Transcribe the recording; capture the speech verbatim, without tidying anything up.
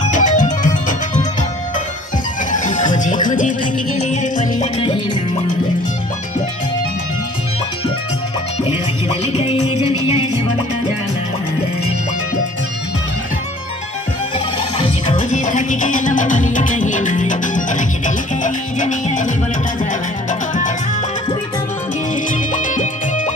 खोजी खोजी थक गेली আর পালিয়ে কহি না, রাখি দিলি কই জনিয়া জীবনটা জ্বালা। খোঁজি খোঁজি থাকি গেলাম পালিয়ে কহি না, রাখি দিলি কই জনিয়া জীবনটা জ্বালা। তোরা পিটাবো গে।